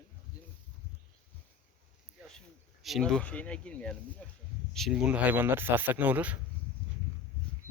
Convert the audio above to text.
Ya şimdi, Şimdi bu şeyine girmeyelim biliyor musun? Şimdi bunu hayvanları satsak ne olur?